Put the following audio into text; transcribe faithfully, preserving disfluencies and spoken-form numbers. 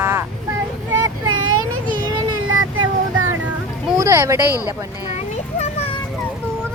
പക്ഷേ ട്രെയിന് ജീവനില്ലാത്ത ഭൂതമാണോ? ഭൂതം എവിടെയില്ല പൊന്നെ. മനുഷ്യന്മാരുടെ.